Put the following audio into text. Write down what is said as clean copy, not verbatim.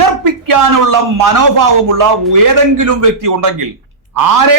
ഉയർപ്പിക്കാനുള്ള മനോഭാവമുള്ള ഏതെങ്കിലും വ്യക്തി ഉണ്ടെങ്കിൽ ആരെ